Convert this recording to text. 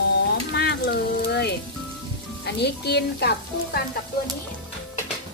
อมมากเลย อันนี้กินกับคู่กันกับตัวนี้